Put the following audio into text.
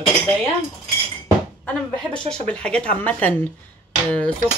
كوباية. أنا ما بحبش اشرب الحاجات عامة سخنة.